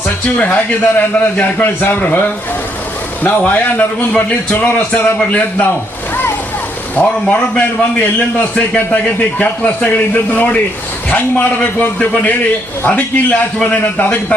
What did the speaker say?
ಸಚಿವರು ಹೇಗಿದ್ದಾರೆ ಅಂದ್ರೆ ಜಾರಕಿಹೊಳಿ ಸಾಹೇಬ್ರು, ನಾವು ಹಾಯ ನರಗುಂದ್ ಬರಲಿ, ಚಲೋ ರಸ್ತೆದಾಗ ಬರಲಿ ಅಂತ ನಾವು ಅವ್ರ ಮೊರದ ಮೇಲೆ ಬಂದು ಎಲ್ಲೆಲ್ಲಿ ರಸ್ತೆ ಕೆಟ್ಟಾಗೈತಿ, ಕೆಟ್ಟ ರಸ್ತೆಗಳು ಇದ್ದದ್ದು ನೋಡಿ ಹೆಂಗ್ ಮಾಡಬೇಕು ಅಂತ ತಿಳ್ಕೊಂಡು ಹೇಳಿ ಅದಕ್ಕೆ ಇಲ್ಲಿ ಆಚೆ ಬಂದೇನಂತ ಅದಕ್ಕೆ.